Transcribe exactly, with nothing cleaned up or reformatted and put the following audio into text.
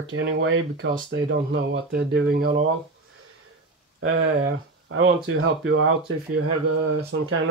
Anyway, because they don't know what they're doing at all. Uh, I want to help you out if you have uh, some kind.